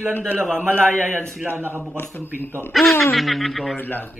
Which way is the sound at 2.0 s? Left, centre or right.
Left.